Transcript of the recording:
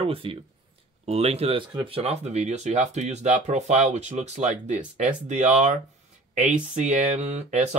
With you. Link in the description of the video. So you have to use that profile, which looks like this: SDR, ACM,